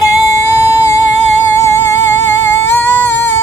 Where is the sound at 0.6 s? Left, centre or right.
Left.